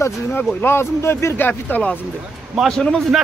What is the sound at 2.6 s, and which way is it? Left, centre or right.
Speech, centre.